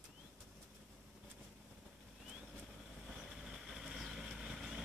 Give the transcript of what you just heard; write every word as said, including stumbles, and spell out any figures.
(no speech)